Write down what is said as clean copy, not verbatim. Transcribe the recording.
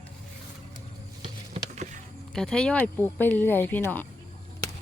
ก็ทยอยปลูกไปเรื่อยๆพี่น้อง